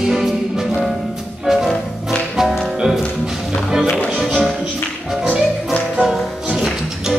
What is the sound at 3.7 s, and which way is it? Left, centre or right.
Music, centre.